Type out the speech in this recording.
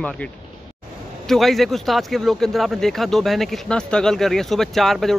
Market. तो guys एक उस्ताद के व्लॉग के अंदर आपने देखा दो बहनें कितना स्ट्रगल कर रही हैं। सुबह 4 बजे।